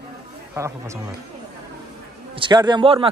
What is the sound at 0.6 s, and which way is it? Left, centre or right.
Speech, centre.